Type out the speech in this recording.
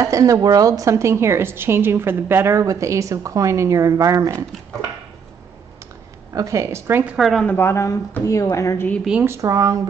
In the world, something here is changing for the better with the Ace of Coin in your environment. Okay, Strength card on the bottom, Leo energy, being strong,